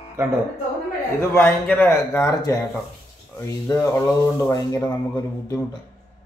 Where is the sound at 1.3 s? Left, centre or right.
Centre.